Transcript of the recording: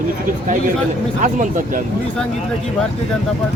मी चुकीचं काय गैर केलं आज म्हणतात त्या. मी सांगितलं की भारतीय जनता पार्टी.